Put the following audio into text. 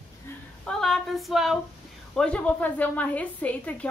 Olá, pessoal! Hoje eu vou fazer uma receita que é